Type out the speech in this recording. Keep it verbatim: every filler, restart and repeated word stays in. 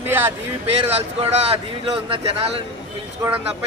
ఆ దీవి పేరు తలుచుకోవడం, ఆ దీవిలో ఉన్న జనాలను పిలుచుకోవడం తప్ప.